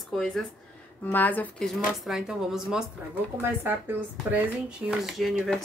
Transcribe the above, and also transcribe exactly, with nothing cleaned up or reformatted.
Coisas, mas eu fiquei de mostrar, então vamos mostrar. Vou começar pelos presentinhos de aniversário.